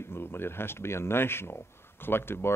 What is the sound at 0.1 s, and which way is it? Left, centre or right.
Speech, left.